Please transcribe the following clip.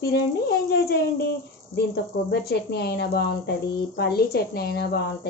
తినండి, ఎంజాయ్ చేయండి. దీంతో కొబ్బరి చట్నీ అయినా బాగుంటుంది, పల్లీ చట్నీ అయినా బాగుంటుంది.